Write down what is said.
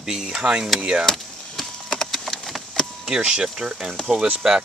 Behind the gear shifter and pull this back.